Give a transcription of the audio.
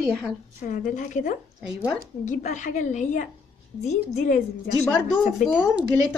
يا حلا. هنعدلها كده. أيوه. نجيب بقى الحاجة اللي هي دي لازم دي عشان برضو نثبتها. Foam glitter.